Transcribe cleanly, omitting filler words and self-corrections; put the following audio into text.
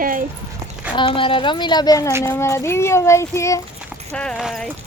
આ અમારા રમીલાબેન અને અમારા દિવ્યભાઈ છે. હાય.